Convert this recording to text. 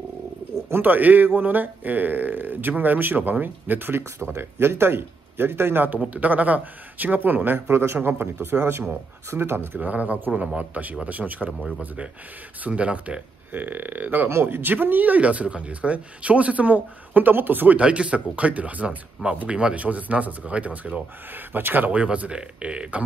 本当は英語のね、自分が MC の番組、ネットフリックスとかでやりたいなと思って、だからなんかシンガポールのね、 production company とそういう話も進んでたんですけど、なかなかコロナもあったし、私の力も及ばずで進んでなくて、だからもう自分にイライラする感じですかね。小説も本当はもっとすごい大傑作を書いてるはずなんですよ。まあ僕今まで小説何冊か書いてますけど、まあ、力及ばずで、頑